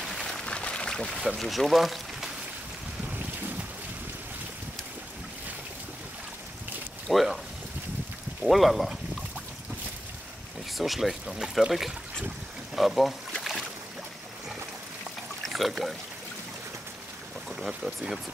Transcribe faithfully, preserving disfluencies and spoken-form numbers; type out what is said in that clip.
Jetzt kommt dann Jojoba. Oh ja. Oh lala. Nicht so schlecht, noch nicht fertig, aber sehr geil. Marco, du hat gerade sicher zu.